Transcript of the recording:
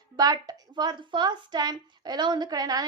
But for the first time ಎಲ್ಲೋ ಒಂದು ಕಡೆ ನಾನೇ.